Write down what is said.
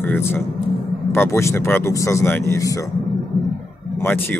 Как говорится, побочный продукт сознания, и все. Мотив.